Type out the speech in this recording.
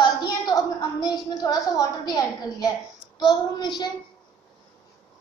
डाल दिए हैं। तो अब हमने इसमें थोड़ा सा वाटर भी ऐड कर लिया है। तो अब हम इसे।